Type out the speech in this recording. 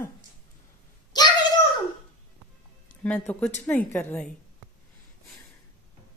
क्या कर रहे हो तुम? मैं तो कुछ नहीं कर रही।